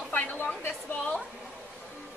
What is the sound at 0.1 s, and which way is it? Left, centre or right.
Speech, left.